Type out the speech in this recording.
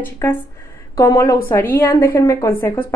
Chicas, ¿cómo lo usarían? Déjenme consejos.